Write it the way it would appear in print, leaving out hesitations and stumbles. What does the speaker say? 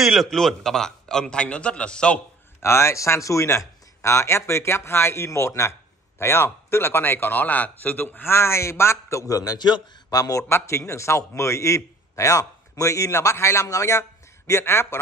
Lực luôn các bạn ạ. Âm thanh nó rất là sâu. Đấy, Sansui này, SW 2 in 1 này. Thấy không? Tức là con này của nó là sử dụng hai bát cộng hưởng đằng trước và một bát chính đằng sau, 10 in. Thấy không? 10 in là bát 25 các bác nhá. Điện áp của